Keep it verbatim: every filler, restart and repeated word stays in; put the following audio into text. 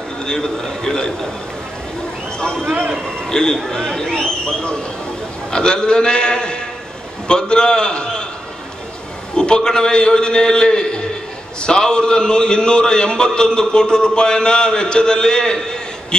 ಇದನ್ನ ಹೇಳುದ ಹೇಳಾಯ್ತಾ? ಹೇಳಿ. ಅದಲ್ಲದೆ ಭದ್ರಾ ಉಪಕಣಿವೆ ಯೋಜನೆಯಲ್ಲಿ ಸಾವಿರದ ಇನ್ನೂರ ಎಂಬತ್ತೊಂದು ಕೋಟಿ ರೂಪಾಯಿನ ವೆಚ್ಚದಲ್ಲಿ.